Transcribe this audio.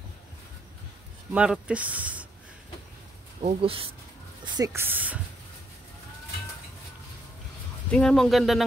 Martes, August 6. Tingnan mo ang ganda ng